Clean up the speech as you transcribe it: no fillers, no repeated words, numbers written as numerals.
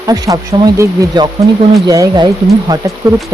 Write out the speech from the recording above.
আর সবসময় দেখবে যখনই কোনো জায়গায় তুমি হঠাৎ করে